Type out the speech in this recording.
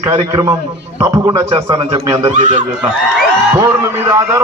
కార్యక్రమం తప్పకుండా చేస్తానని చెప్పి మీ అందరికీ తెలియజేస్తున్నా. బోర్ల మీద ఆధార.